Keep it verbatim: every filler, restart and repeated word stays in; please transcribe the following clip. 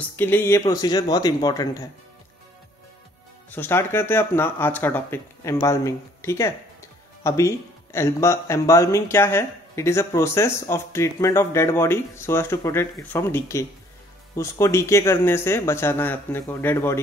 उसके लिए ये प्रोसीजर बहुत इंपॉर्टेंट है। सो स्टार्ट करते हैं अपना आज का टॉपिक एम्बाल्मिंग। ठीक है, अभी एम्बाल्मिंग क्या है? It is a process of treatment of dead body so as to protect it from decay. उसको डीके करने से बचाना है अपने को, डेड बॉडी।